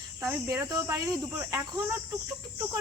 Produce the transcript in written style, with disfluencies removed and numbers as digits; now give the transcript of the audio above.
তো আমি বেরোতেও পারিনি দুপুর, এখনও টুকটুক টুকটুক করে।